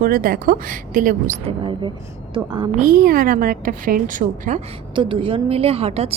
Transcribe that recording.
করে দেখো, দিলে বুঝতে পারবে। তো আমি আর আমার একটা ফ্রেন্ড শুভ্রা, তো দুজন মিলে হঠাৎ।